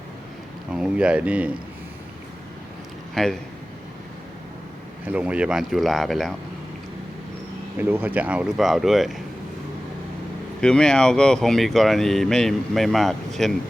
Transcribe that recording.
ของลุงใหญ่นี่ ให้โรงพยาบาลจุฬาไปแล้ว ไม่รู้เขาจะเอาหรือเปล่าด้วย คือไม่เอาก็คงมีกรณีไม่มาก เช่น